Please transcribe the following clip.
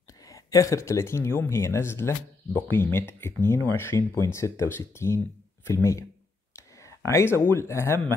آخر 30 يوم هي نازلة بقيمة 22.66%. عايز أقول أهم.